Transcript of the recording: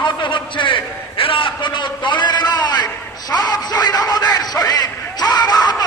আহত হচ্ছে, এরা কোন দলের নয়, সব শহীদ আমাদের শহীদ, সব আহত।